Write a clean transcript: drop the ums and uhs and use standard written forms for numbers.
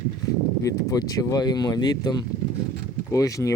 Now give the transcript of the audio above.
Відпочиваємо літом кожні.